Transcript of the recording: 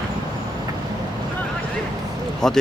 Hadi.